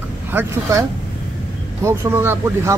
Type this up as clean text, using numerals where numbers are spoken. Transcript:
हट चुका है। होप सो मैं आपको दिखा।